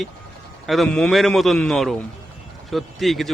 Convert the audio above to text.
একদম মোমের মতন নরম, সত্যি কিছু।